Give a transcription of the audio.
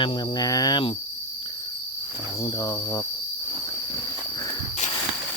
ามงามงาม สองดอก